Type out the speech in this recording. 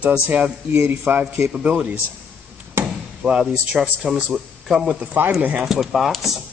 Does have E85 capabilities. A lot of these trucks come with the 5.5 foot box.